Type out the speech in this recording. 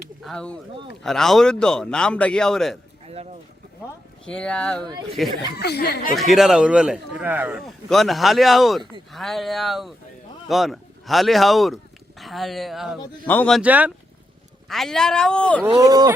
আর আহুরের তো নামটা কি আহুরের? খিরার আহুর বলে। কোন হালি আহুর? কোন হালি হাউর? মামু কনচেন? ও।